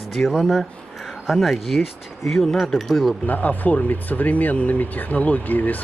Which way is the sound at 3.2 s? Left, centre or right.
Left.